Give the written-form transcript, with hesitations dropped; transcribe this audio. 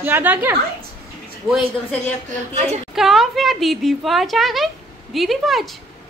याद आ गया? वो एकदम से रिएक्ट करती है। कहाँ पे दीदी पाँच आ गई, दीदी पाँच।